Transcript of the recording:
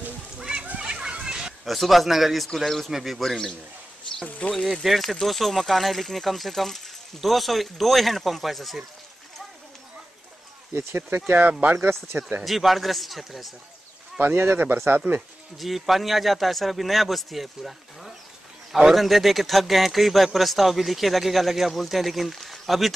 Subhash Nagar school है, उसमें भी बोरिंग नहीं है। ये 150 से 200 मकान है, लेकिन कम से कम 200 दो हैंड पंप है सर सिर्फ। ये क्षेत्र क्या बाढ़ग्रस्त क्षेत्र है? जी, बाढ़ग्रस्त क्षेत्र है सर। पानी आ जाता है बरसात में? जी, पानी आ जाता है सर। अभी नया बस्ती है पूरा। आवेदन दे दे के थक गए हैं, कई बार प्रस्ताव भी लिखे, लगेगा लगेगा बोलते हैं, लेकिन अभी।